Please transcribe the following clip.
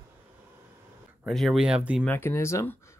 Right here we have the mechanism.